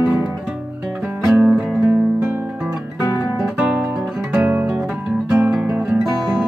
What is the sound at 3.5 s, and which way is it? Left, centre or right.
Guitar, centre.